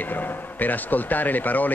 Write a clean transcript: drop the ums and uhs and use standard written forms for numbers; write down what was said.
Per ascoltare le parole.